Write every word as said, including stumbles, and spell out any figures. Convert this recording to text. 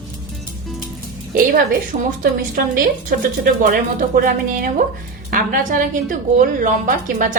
এইভাবে সমস্ত মিশ্রণ দিয়ে ছোট ছোট বলের মতো করে আমি নিয়ে নেব। আপনারা চাইলে কিন্তু গোল, লম্বা কিংবা।